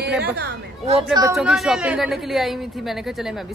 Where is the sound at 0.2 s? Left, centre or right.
Right.